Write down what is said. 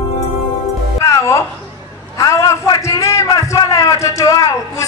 Hawafuatilii masuala ya watoto wao.